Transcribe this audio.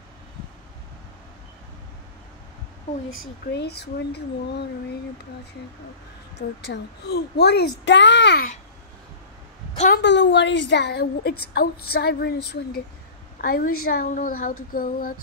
Oh, you see, Great Swindon Wall Arena Project for town. What is that? Comment below, what is that? It's outside Swindon. I wish I don't know how to go outside.